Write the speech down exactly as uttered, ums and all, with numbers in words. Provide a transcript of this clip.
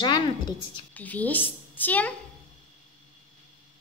На тридцать. двести.